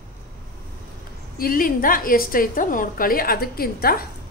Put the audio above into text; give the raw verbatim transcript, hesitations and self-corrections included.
ಇಲ್ಲಿಂದ ಎಷ್ಟೈತೋ ನೋಡ್ಕೊಳ್ಳಿ, ಅದಕ್ಕಿಂತ.